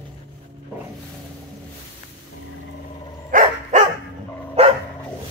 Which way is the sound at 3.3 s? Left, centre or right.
Right.